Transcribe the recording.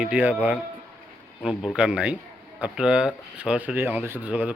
Media বা কোনো broker নাই, আপনারা সরাসরি আমাদের সাথে যোগাযোগ।